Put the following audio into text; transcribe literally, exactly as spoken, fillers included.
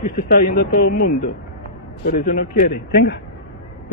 Usted está viendo a todo el mundo. Por eso no quiere. Tenga.